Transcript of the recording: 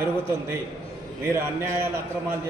జరుగుతుంది. మీరు అన్యాయాలు అక్రమాలు.